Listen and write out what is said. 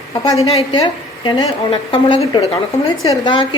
അപ്പോൾ അതിനായിട്ട് ഞാൻ ഉണക്കമുളക് ഇട്ട് കൊടുക്കാം. ഉണക്കമുളക് ചെറുതാക്കി.